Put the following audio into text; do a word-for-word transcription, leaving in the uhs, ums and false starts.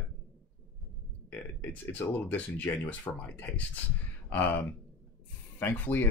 It's, it's a little disingenuous for my tastes. Um, thankfully,